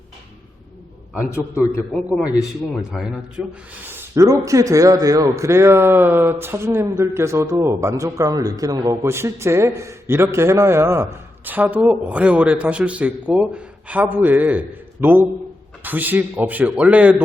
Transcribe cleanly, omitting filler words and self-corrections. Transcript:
안쪽도 이렇게 꼼꼼하게 시공을 다 해놨죠. 이렇게 돼야 돼요. 그래야 차주님들께서도 만족감을 느끼는 거고, 실제 이렇게 해놔야 차도 오래오래 타실 수 있고, 하부에 부식 없이, 원래